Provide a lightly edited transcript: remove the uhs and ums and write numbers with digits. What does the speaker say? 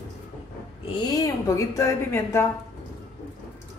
Y un poquito de pimienta.